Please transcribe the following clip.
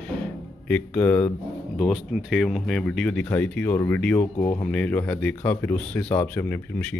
एक दोस्त थे, उन्होंने वीडियो दिखाई थी और वीडियो को हमने जो है देखा, फिर उस हिसाब से हमने फिर मशीन।